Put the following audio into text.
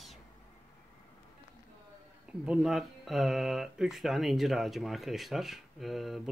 Bunlar 3 tane incir ağacım arkadaşlar.